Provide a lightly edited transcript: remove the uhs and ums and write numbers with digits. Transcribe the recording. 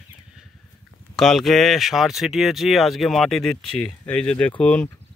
কালকে সার ছিটিয়েছি, আজকে মাটি দিচ্ছি। এই যে দেখুন।